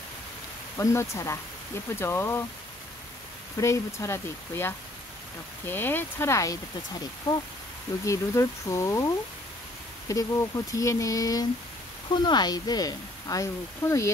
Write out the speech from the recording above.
원노 철화 예쁘죠? 브레이브 철화도 있고요. 이렇게 철화 아이들도 잘 있고, 여기 루돌프, 그리고 그 뒤에는 코노 아이들. 아유, 코노.